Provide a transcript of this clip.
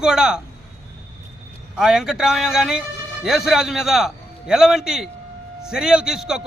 కూడా ఆ వెంకట్రామయ్య కానీ యేసురాజు మీద ఎలాంటి చర్యలు తీసుకోకుండా.